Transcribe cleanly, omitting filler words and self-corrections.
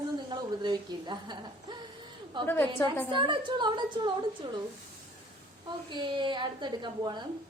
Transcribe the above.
നിങ്ങളെ ഉപദ്രവിക്കില്ല. ഇവിടെ വെച്ചോട്ടെ. അവിടെ വെച്ചോളൂ, അവിടെ വെച്ചോളൂ, അവിടെ വെച്ചോളൂ. ഓക്കെ, അടുത്തെടുക്കാൻ പോവാണ്.